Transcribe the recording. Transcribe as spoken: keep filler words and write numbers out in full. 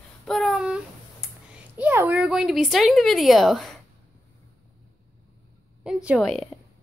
But, um, yeah, we were going to be starting the video. Enjoy it.